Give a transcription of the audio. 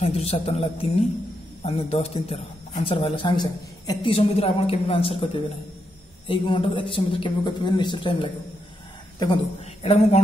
37 7 ହେଲା 3, 5 10 3 13, ଆନ୍ସର ବାହାରିଲା ସାଙ୍ଗେ ସାଙ୍ଗେ। ଏତିକି ସମୟ ଭିତରେ ଆପଣ କେବେ ଆନ୍ସର କରିପାରିବେ ନାହିଁ। ଏଇ ଗୁଣଟାକୁ ଏତିକି ସମୟ ଭିତରେ କେବେ କରିପାରିବେନି, ନିଶ୍ଚିତ ଟାଇମ୍ ଲାଗିବ। ଦେଖନ୍ତୁ, ଏଇଟା ମୁଁ କ'ଣ।